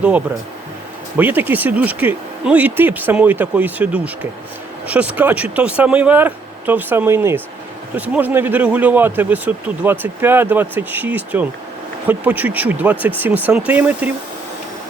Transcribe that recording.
Добре. Бо є такі сідушки, ну і тип самої такої сідушки, що скачуть то в самий верх, то в самий низ. Тобто можна відрегулювати висоту 25, 26, он, хоч по чуть-чуть, 27 сантиметрів.